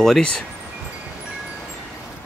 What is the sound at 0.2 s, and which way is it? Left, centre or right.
Speech, centre.